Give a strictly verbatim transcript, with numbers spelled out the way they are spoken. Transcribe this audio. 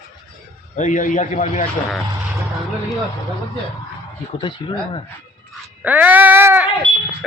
এই ইয়া- ইয়াকে মারবি না একদম। হ্যাঁ। কি কোথায় ছিল রে? এ, এ, এ,